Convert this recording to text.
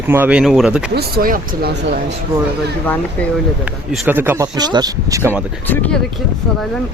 Mabeyine uğradık. Bu son yaptırılan saraymış bu arada. Güvenlik Bey öyle dedi. Üst katı kapatmışlar. Çıkamadık. Türkiye'deki sarayların